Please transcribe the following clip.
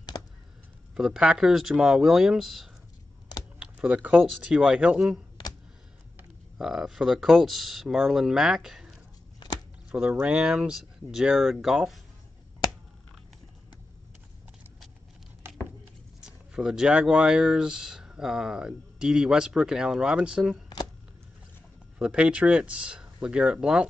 For the Packers, Jamaal Williams. For the Colts, T.Y. Hilton. For the Colts, Marlon Mack. For the Rams, Jared Goff. For the Jaguars, Dede Westbrook and Allen Robinson. For the Patriots, LeGarrette Blount.